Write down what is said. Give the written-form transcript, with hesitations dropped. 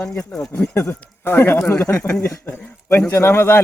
घेतलं का तुम्ही? हा, घेतलं. अनुदान पण घेतलं. पंचनामा झाला.